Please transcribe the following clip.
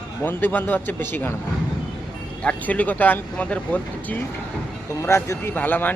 বন্ধু বান্ধব হচ্ছে বেশি গান। অ্যাকচুয়ালি কথা আমি তোমাদের বলতেছি, তোমরা যদি ভালো।